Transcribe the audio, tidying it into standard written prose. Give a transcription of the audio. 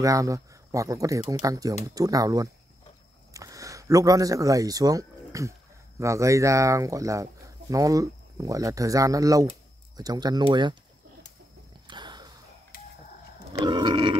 Thôi, hoặc là có thể không tăng trưởng một chút nào luôn. Lúc đó nó sẽ gầy xuống và gây ra gọi là nó gọi là thời gian nó lâu ở trong chăn nuôi á.